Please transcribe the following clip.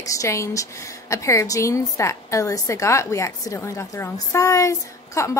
Exchange a pair of jeans that Alyssa got. We accidentally got the wrong size. Cotton.